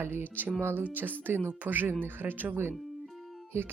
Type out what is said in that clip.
Чималу частину поживних речовин, які